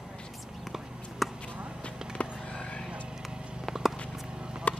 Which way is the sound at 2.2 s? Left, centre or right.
Left.